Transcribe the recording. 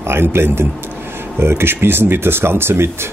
Einblenden. Gespiesen wird das Ganze mit